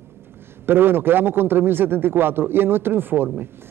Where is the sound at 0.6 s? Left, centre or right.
Right.